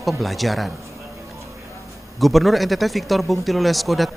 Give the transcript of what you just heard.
Pembelajaran. Gubernur NTT Victor Bungtilu Laiskodat.